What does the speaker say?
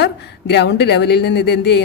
Ground ലെവലിൽ നിന്ന് ഇത് എന്ത്?